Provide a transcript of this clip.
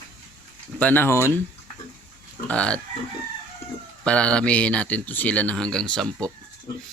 Panahon at pararamihin natin to sila ng hanggang 10.